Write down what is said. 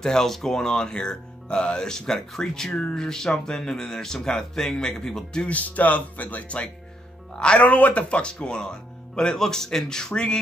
The hell's going on here? There's some kind of creatures or something, and then there's some kind of thing making people do stuff, and it's like, I don't know what the fuck's going on, but it looks intriguing.